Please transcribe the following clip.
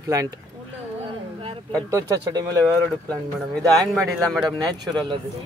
Plant. கட்டோச்ச செடி மேலே வேற ஒரு பிளான்ட் மேடம். இது ஹேண்ட்மேட் இல்லை மேடம், நேச்சுரல் அது.